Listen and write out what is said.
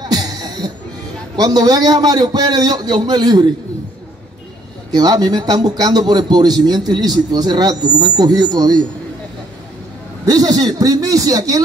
Cuando vean a Mario Pérez, Dios me libre. Que va, a mí me están buscando por empobrecimiento ilícito hace rato, no me han cogido todavía. Dice así, primicia, ¿quién